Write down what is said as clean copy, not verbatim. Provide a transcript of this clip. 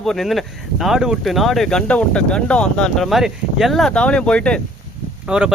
நின்று நாடு விட்டு நாடு, கண்டம் விட்ட கண்டம் அந்தான்ற மாதிரி எல்லா தவளையும் போயிட்டு அவரை.